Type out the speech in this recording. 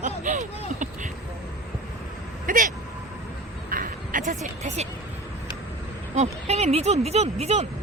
헤딩! 아, 다시, 다시. 혜민, 니 존, 니 존, 니 존.